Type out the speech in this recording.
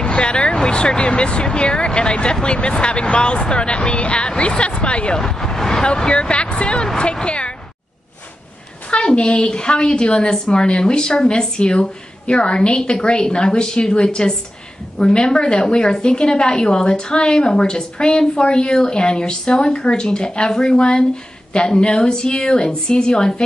Better. We sure do miss you here, and I definitely miss having balls thrown at me at recess by you. Hope you're back soon. Take care. Hi, Nate. How are you doing this morning? We sure miss you. You're our Nate the Great, and I wish you would just remember that we are thinking about you all the time, and we're just praying for you, and you're so encouraging to everyone that knows you and sees you on Facebook.